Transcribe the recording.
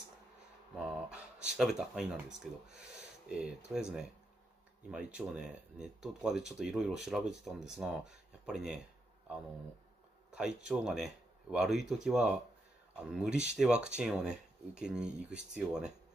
まあ、調べた範囲なんですけど、とりあえずね、今一応ね、ネットとかでちょっといろいろ調べてたんですが、やっぱりね、体調がね、悪い時は、無理してワクチンをね、受けに行く必要はね、